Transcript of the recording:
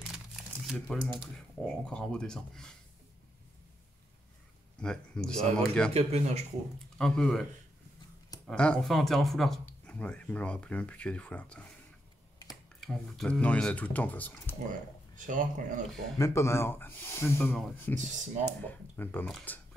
Je l'ai pas lu non plus. Oh, encore un beau dessin. Ouais, c'est un manga. Vachement Capena, je trouve. Un peu, ouais. Ouais. Ah. Enfin, un terrain full art. Ouais, je me rappelais même plus qu'il y a des full art. Maintenant, il y en a tout le temps, de toute façon. Ouais, c'est rare quand il y en a pas. Même pas mort. Même pas mort, ouais. C'est marrant, par contre. Même pas morte.